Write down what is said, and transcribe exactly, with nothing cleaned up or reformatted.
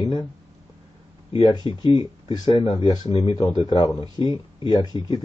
Είναι η αρχική της ένα διασυνημίτονο τετράγωνο Χ, η αρχική.